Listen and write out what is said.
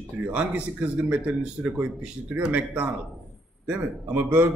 Pişirtiyor? Hangisi kızgın metalin üstüne koyup pişirtiyor? McDonald's. Değil mi? Ama Burger